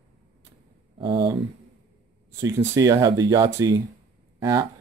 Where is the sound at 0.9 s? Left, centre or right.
Centre.